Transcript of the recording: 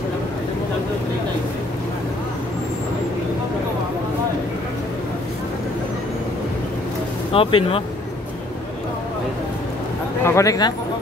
Open mo. Makonek na?